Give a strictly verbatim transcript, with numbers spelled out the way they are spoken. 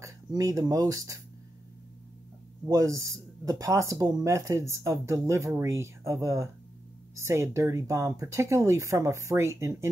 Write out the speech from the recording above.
Me the most was the possible methods of delivery of a, say, a dirty bomb, particularly from a freight and